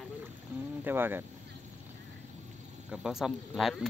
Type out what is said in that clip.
แต่ว่าก็บ่ซ้ำหลาย